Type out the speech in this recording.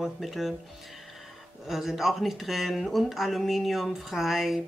Mittel sind auch nicht drin und aluminiumfrei.